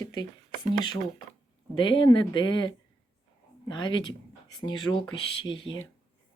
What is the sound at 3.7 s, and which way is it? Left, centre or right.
A woman's voice, centre.